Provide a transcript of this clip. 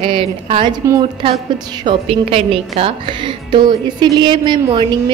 And आज mood था कुछ शॉपिंग करने का, तो इसीलिए मैं मॉर्निंग में।